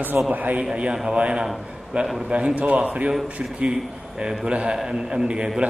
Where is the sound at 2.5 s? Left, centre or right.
Right.